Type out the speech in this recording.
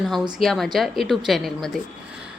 House या माझ्या YouTube चॅनेलमध्ये.